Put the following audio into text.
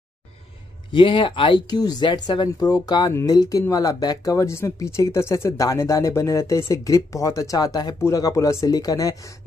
ये है iQOO Z7 Pro का निलकिन वाला बैक कवर, जिसमें पीछे की तरफ से ऐसे दाने दाने बने रहते हैं। इसे ग्रिप बहुत अच्छा आता है, पूरा का पूरा सिलिकॉन है।